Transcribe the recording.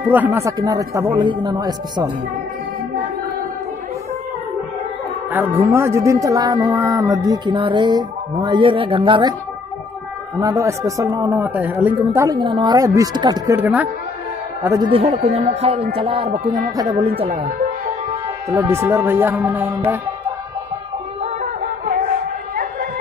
ᱯᱩᱨᱟᱹ ᱦᱟᱱᱟ ᱥᱟ ᱠᱤᱱᱟᱨᱮ ᱛᱟᱵᱚᱜ ᱞᱟᱹᱜᱤᱫ ᱠᱟᱱᱟ ᱱᱚᱣᱟ ᱥᱯᱮᱥᱟᱞ᱾ ᱟᱨ ᱜᱷᱩᱢᱟᱹᱜ ᱡᱩᱫᱤᱢ ᱪᱟᱞᱟᱜᱼᱟ ᱱᱚᱣᱟ ᱱᱚᱫᱤ ᱠᱤᱱᱟᱨᱮ, ᱱᱚᱣᱟ ᱤᱭᱟᱹ ᱨᱮ, ᱜᱟᱝᱜᱟ ᱨᱮ, ᱚᱱᱟ ᱫᱚ ᱥᱯᱮᱥᱟᱞ ᱱᱚᱜᱼᱚ ᱱᱚᱣᱟ ᱛᱮ᱾ ᱟᱹᱞᱤᱧ ᱠᱚ ᱢᱮᱛᱟ ᱞᱤᱧ ᱠᱟᱱᱟ ᱱᱚᱣᱟ ᱨᱮ 20 ᱴᱟᱠᱟ ᱴᱤᱠᱤᱴ ᱠᱟᱱᱟ᱾ ᱟᱫᱚ ᱡᱩᱫᱤ ᱦᱚᱲ ᱠᱚ ᱧᱟᱢᱚᱜ ᱠᱷᱟᱡ ᱞᱤᱧ ᱪᱟᱞᱟᱜᱼᱟ, ᱟᱨ ᱵᱟᱠᱚ ᱧᱟᱢᱚᱜ ᱠᱷᱟᱡ ᱫᱚ ᱵᱟᱹᱞᱤᱧ ᱪᱟᱞᱟᱜᱼᱟ᱾ ᱪᱚᱞᱚ, ᱰᱤᱥᱞᱟᱨ ᱵᱷᱟᱭᱭᱟ ᱦᱚᱸ ᱢᱮᱱᱟᱭᱟ ᱱᱚᱰᱮ᱾